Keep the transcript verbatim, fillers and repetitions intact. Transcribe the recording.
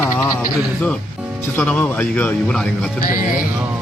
그러면서 집사람하고 아 이거 이분 아닌 것 같은데. 네. 어.